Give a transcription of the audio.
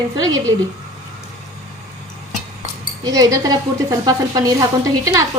ಒಳಗೆ ಇರಲಿ ರೀ. ಈಗ ಇದೇ ಥರ ಪೂರ್ತಿ ಸ್ವಲ್ಪ ಸ್ವಲ್ಪ ನೀರು ಹಾಕೊಂತ ಹಿಟ್ಟನ್ನ.